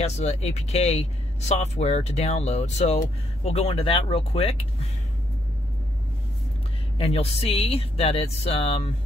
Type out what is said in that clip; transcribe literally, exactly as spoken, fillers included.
Has the A P K software to download. So we'll go into that real quick, and you'll see that it's um,